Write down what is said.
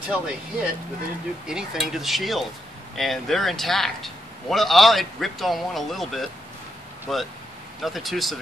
Until they hit, but they didn't do anything to the shield, and they're intact. It ripped on one a little bit, but nothing too severe.